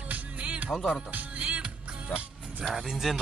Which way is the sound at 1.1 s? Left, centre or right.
Right.